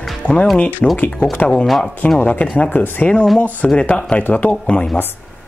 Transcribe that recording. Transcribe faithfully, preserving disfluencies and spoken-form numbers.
このようにロキオクタゴンは機能だけでなく性能も優れたライトだと思います。